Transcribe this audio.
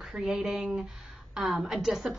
Creating a discipline.